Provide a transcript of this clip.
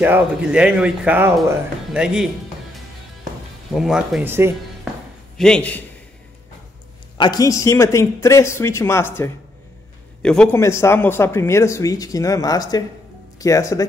Do Guilherme Oikawa, né, Gui? Vamos lá conhecer? Gente, aqui em cima tem três suítes master. Eu vou começar a mostrar a primeira suíte, que não é master, que é essa daqui.